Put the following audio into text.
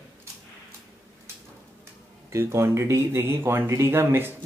क्योंकि क्वांटिटी देखिए, क्वांटिटी का मिक्स।